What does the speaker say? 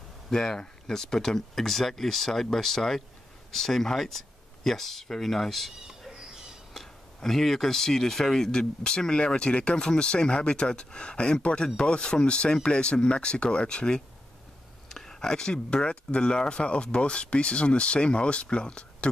There, let's put them exactly side by side. Same height. Yes, very nice. And here you can see the similarity. They come from the same habitat. I imported both from the same place in Mexico actually. I actually bred the larvae of both species on the same host plant.